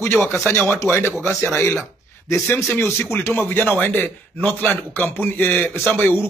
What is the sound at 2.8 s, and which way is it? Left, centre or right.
A man's voice, left.